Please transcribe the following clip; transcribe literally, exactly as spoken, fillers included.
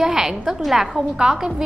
Giới hạn tức là không có cái.